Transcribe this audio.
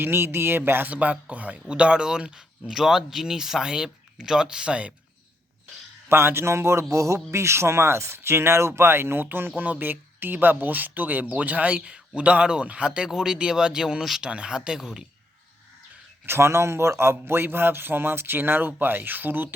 যিনি দিয়ে ব্যাসবাক্য হয়। উদাহরণ, জজ যিনি সাহেব, জজ সাহেব। 5 নম্বর, বহুব্রীহি সমাস চেনার উপায়, নতুন কোনো ব্যক্তি বা বস্তুকে বোঝায়। উদাহরণ, হাতে খড়ি দেওয়া যে অনুষ্ঠান, হাতে খড়ি। 6 নম্বর, অব্যয়ীভাব সমাস চেনার উপায়, শুরুতে।